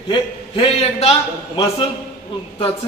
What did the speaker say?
हे हे एकदा महसूल.